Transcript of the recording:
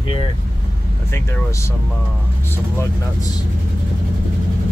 Here, I think there was some lug nuts.